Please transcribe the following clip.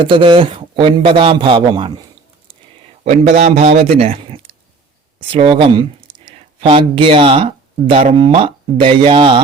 അടുത്തത് ഒൻപതാം ഭാവമാണ്. ഒൻപതാം ഭാവത്തിന് ശ്ലോകം ഭാഗ്യ ധർമ്മ ദയാ.